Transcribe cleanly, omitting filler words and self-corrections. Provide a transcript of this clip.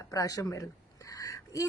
പ്രാവശ്യം വരുന്നു. ഈ